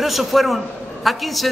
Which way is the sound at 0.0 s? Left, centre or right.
Centre.